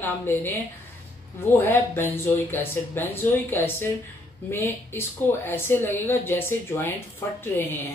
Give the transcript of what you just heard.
नाम ले रहे हैं, वो है benzoic acid. Benzoic acid में इसको ऐसे लगेगा जैसे ज्वाइंट फट रहे हैं।